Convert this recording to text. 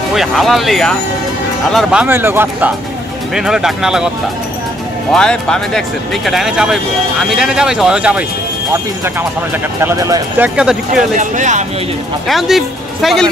ওই হালার লিগা হালার বামে হইলো গত্তা, মেন হলো ডাকনালা গত্তা। ওই বামে দেখছে, দেখে ডাইনে চাপাইবো, আমি ডাইনে চাপাইছি, ওয়ও চাপাইছে, ওর পিছে চাকা আমার সামনে চাকা ঠেলা দিল, চাক্কাটা ঠিক করে লাইছে। আমি ওই যে এখন তুই সাইকেল।